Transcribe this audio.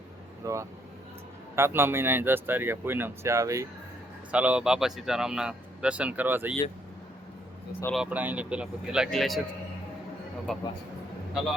જો આ 7મા મહિનાની 10 તારીખે પૂનમ છે આવે. ચાલો, બાપા સીતારામના દર્શન કરવા જઈએ. તો ચાલો, આપણે અહીં પેલા પગે લાગી લઈશું. બાપા, ચાલો.